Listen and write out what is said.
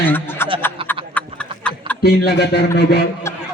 3 लगातार no ball.